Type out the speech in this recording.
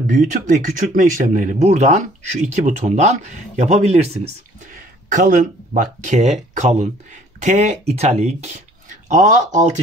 Büyütüp ve küçültme işlemlerini buradan şu iki butondan yapabilirsiniz. Kalın, bak K kalın, T italik, A alt.